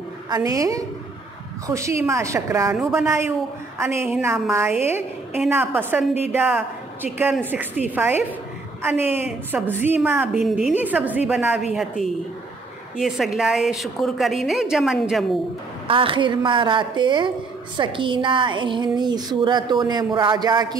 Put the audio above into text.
અને ખુશીમાં શકરાનું બનાવ્યું અને એના માએ એના પસંદીદા ચિકન 65 અને સબ્જીમાં ભીંડીની સબ્જી બનાવી હતી. એ સગલાએ શુકર કરીને જમન જમું. આખિરમાં રાતે સકીના એની સૂરતોને મુરાજા.